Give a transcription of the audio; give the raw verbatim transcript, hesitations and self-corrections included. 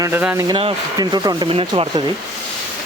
Fifteen to twenty minutes పడుతుంది.